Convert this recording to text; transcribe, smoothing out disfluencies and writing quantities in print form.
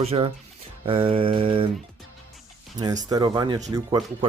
Sterowanie, czyli układ.